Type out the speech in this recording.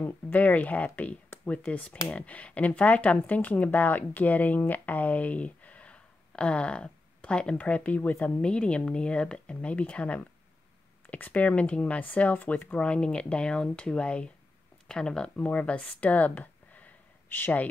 Very happy with this pen. And in fact, I'm thinking about getting a Platinum Preppy with a medium nib and maybe kind of experimenting myself with grinding it down to a kind of a more of a stub shape.